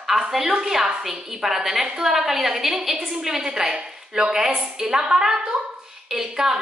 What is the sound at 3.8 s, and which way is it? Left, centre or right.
A woman's voice, right.